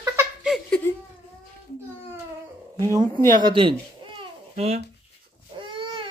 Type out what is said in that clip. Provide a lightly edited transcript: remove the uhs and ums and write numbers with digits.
Энэ өмд нь яагаад энэ? Аа?